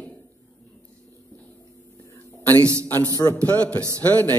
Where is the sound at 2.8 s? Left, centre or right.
Left.